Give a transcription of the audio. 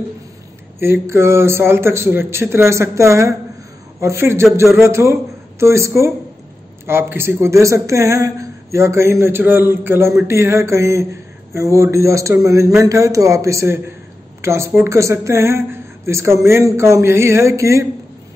एक साल तक सुरक्षित रह सकता है और फिर जब ज़रूरत हो तो इसको आप किसी को दे सकते हैं, या कहीं नेचुरल कैलामिटी है, कहीं वो डिजास्टर मैनेजमेंट है तो आप इसे ट्रांसपोर्ट कर सकते हैं। इसका मेन काम यही है कि।